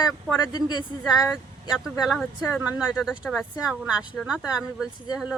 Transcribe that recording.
পরের দিন গেছি, যা এত বেলা হচ্ছে, মানে 9টা 10টা বাজছে, এখন আসলো না। তাই আমি বলছি যে হলো।